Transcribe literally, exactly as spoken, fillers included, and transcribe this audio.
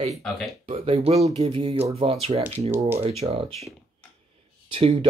eight. Okay. But they will give you your advanced reaction, your auto charge. Two